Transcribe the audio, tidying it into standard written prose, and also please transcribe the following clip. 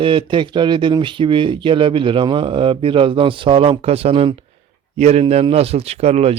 Tekrar edilmiş gibi gelebilir ama birazdan sağlam kasanın yerinden nasıl çıkarılacağı.